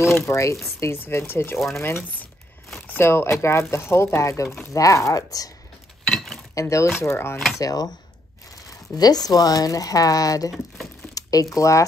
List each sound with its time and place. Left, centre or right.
0.0 s speech: left
0.9 s speech: left
6.0 s cutlery: centre
6.5 s speech: left
7.0 s speech: left
7.5 s speech: left
8.9 s speech: left
11.1 s a sound: left
11.5 s speech: left